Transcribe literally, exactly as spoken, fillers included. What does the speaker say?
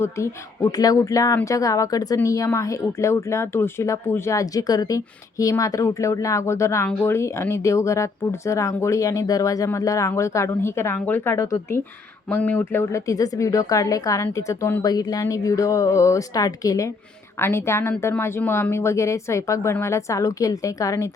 होती. उठल्या उठल्या आमच्या गावाकडचं नियम आहे, उठल्या उठल्या तुळशीला पूजा आजी करते. ही मात्र उठल्या उठल्या अगोदर रांगोळी आणि देवघरात पुढचं रांगोळी आणि दरवाजामधला रांगोळी काढून ही रांगोळी काढत होती. मग मी उठल्या उठल्या तिचंच व्हिडिओ काढले, कारण तिचं तोंड बघितले आणि व्हिडिओ स्टार्ट केले. आणि त्यानंतर माझी मम्मी वगैरे स्वयंपाक बनवायला चालू केले ते, कारण इथं.